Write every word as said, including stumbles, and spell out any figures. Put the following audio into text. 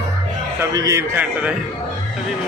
सभी game centre है। सभी।